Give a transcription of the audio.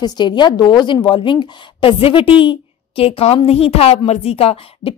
Hysteria, those involving passivity के काम नहीं था मर्जी का।